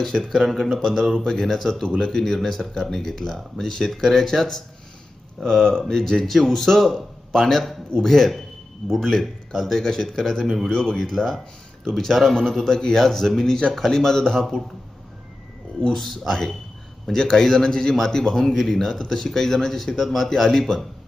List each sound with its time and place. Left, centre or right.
0.0 s speech: centre
1.8 s a man's voice: left
6.2 s speech: centre
10.4 s speech: centre
10.7 s a man's voice: left
14.3 s speech: centre
15.9 s a man's voice: centre